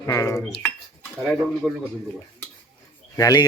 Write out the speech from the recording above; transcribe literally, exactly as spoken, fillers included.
करायचं म्हणून करू नका तुम्ही. झाली.